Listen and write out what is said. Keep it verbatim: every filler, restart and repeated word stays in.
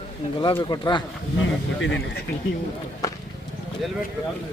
ಗುಲಾಬಿ ಕೊಟ್ರಾ? ಕೊಟ್ಟಿದ್ದೀನಿ.